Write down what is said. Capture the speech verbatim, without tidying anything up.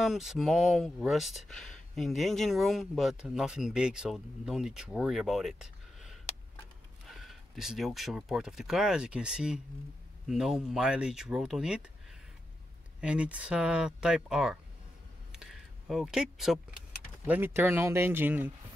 Small rust in the engine room, but nothing big, so don't need to worry about it. This is the auction report of the car. As you can see, no mileage wrote on it, and it's uh, Type R. Okay, so let me turn on the engine.